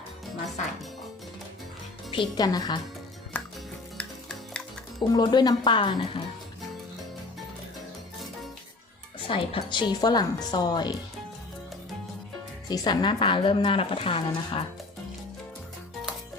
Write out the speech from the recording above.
มาใส่ พริกกันนะคะ ปรุงรสด้วยน้ำปลานะคะ ใส่ผักชีฝรั่งซอย สีสันหน้าตาเริ่มน่ารับประทานแล้วนะคะ